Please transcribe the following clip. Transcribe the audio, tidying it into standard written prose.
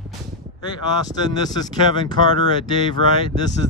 Hey Austin, this is Kevin Carter at Dave Wright. This is